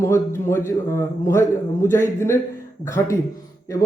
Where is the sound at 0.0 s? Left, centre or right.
Centre.